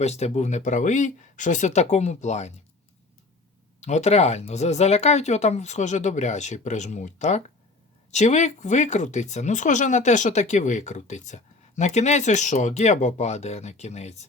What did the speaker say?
Вибачте, був неправий, щось у такому плані. От реально, залякають його там, схоже, добряче і прижмуть, так? Чи викрутиться? Ну, схоже на те, що таки викрутиться. На кінець ось що, Гебо падає на кінець.